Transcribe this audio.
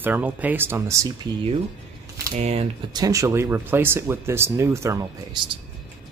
Thermal paste on the CPU and potentially replace it with this new thermal paste.